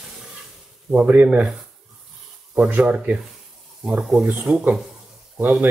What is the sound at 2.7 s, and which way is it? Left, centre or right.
Speech, right.